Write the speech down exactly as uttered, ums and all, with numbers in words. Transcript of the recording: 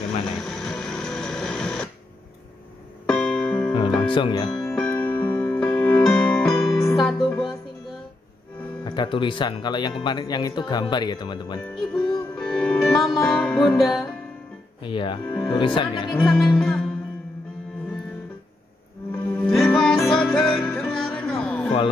Gimana ya? Nah, langsung ya. Satu buah single. Ada tulisan. Kalau yang kemarin yang itu gambar ya teman-teman. Ibu, Mama, Bunda. Iya, tulisan ya. Yang sangat.